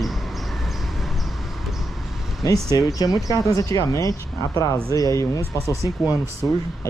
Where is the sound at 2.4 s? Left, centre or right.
Left.